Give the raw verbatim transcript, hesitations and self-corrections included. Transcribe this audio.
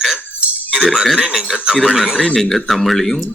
இது மாதிரி நீங்க இது மாதிரி நீங்க தமிழையும்.